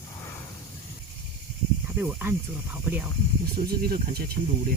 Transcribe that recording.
它被我按住了，跑不了。你手机里头看起来挺绿的。